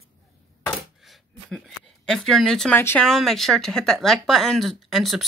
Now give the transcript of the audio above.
If you're new to my channel, make sure to hit that like button and subscribe.